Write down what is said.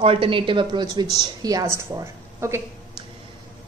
Alternative approach which he asked for. Okay.